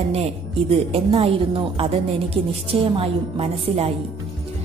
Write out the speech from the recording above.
തന്നെ ഇത് എന്നായിരുന്നു അതെന്നെനിക്ക് നിശ്ചയമായും മനസ്സിലായി.